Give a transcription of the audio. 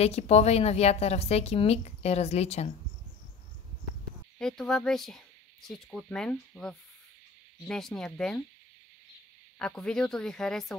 Всеки повей на вятъра, всеки миг е различен. Е, това беше всичко от мен в днешния ден. Ако видеото ви хареса,